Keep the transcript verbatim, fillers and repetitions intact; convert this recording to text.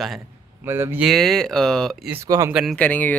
है, मतलब ये इसको हम कनेक्ट करेंगे।